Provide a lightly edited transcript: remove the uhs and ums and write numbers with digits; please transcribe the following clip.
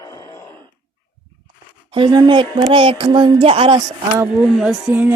Hello Neighbor'a yakalanınca Aras. Aa bu nasıl?